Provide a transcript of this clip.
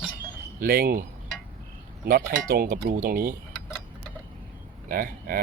เล็ง น็อตให้ตรงกับรูตรงนี้ นะ